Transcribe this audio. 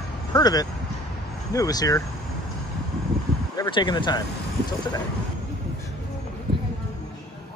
Heard of it, knew it was here. Never taken the time until today.